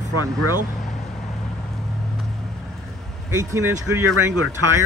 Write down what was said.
Front grille. 18-inch Goodyear Wrangler tire.